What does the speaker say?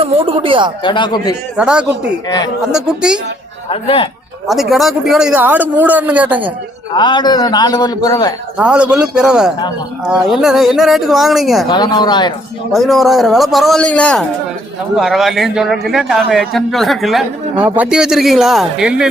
மூட்டு குட்டியா? கடா குட்டி. கடா குட்டி. அந்த குட்டி? அதுதான். அது கடா குட்டியோட இது ஆடு மூடான்னு கேட்டேங்க. ஆடு 4 பல்லு பிறவை. 4 பல்லு பிறவை. என்ன ரேட்டுக்கு வாங்குனீங்க? 11,000. 11,000. விலை பரவாயில்லைங்களா? பரவாயில்லைன்னு சொல்றதுக்கு இல்ல, நாம எச்சன்னு சொல்றதுக்கு இல்ல. பட்டி வச்சிருக்கீங்களா? இல்ல.